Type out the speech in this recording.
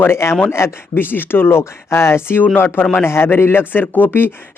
এমন এক বিশিষ্ট লোক। See you not for মানে have a রিল্যাক্সের copy.